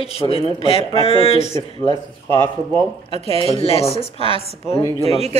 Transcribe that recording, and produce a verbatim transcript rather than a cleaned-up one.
With Put in it, like, I think peppers. it's just less as possible. Okay, less gonna, as possible. There you go.